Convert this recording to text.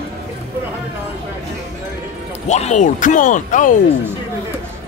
One more, come on! Oh!